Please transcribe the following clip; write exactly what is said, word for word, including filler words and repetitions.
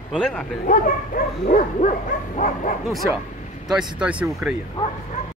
Хвилина гривень. Ну все, тосі, тосі Україна.